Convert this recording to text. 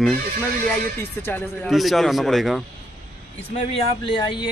इसमें भी ले आइए 30 से 40 हजार। 30-40 आना पड़ेगा। इसमें भी आप ले आइए।